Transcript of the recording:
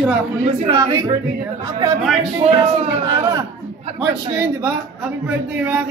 Si Rocky? Si Rocky? Happy, happy birthday, Rocky Batara. March ngayon, di ba? Happy birthday, Rocky.